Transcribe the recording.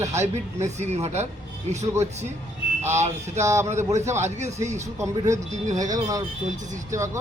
Hybrid machine inverter install করছি। আর সেটা আপনাদের বলেছিলাম, আজকে সেই ইনস্টল কমপ্লিট হয়ে 2-3 দিন হয়ে গেল, ওনার চলছে সিস্টেম এখন।